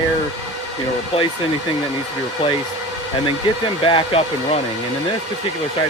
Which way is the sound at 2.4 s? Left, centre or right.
Centre.